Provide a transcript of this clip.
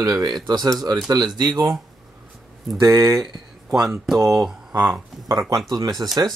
El bebé. Entonces ahorita les digo de cuánto, para cuántos meses es.